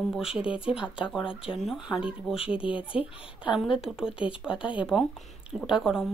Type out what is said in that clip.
বসিয়ে দিয়েছি ভাতটা করার জন্য, হাঁড়ি বসিয়ে দিয়েছি। তার মধ্যে দুটো তেজপাতা এবং গোটা গরম।